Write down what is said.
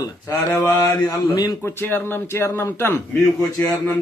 Sa rewaani Allah. Min ko ceernam, ceernam tan. Min ko ceernam.